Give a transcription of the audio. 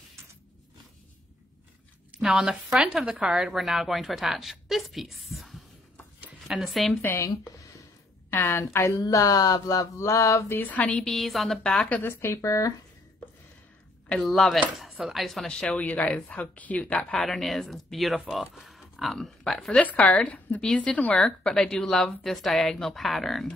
Now on the front of the card, we're now going to attach this piece. And the same thing. And I love, love, love these honeybees on the back of this paper. I love it. So I just want to show you guys how cute that pattern is. It's beautiful. But for this card, the bees didn't work, but I do love this diagonal pattern.